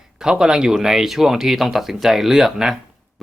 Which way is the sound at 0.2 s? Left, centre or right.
Centre.